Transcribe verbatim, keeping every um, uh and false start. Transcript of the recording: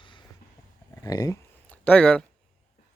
Tiger.